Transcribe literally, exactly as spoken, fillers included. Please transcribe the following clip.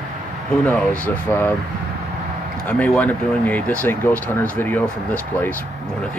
Who knows if uh, I may wind up doing a This Ain't Ghost Hunters video from this place one of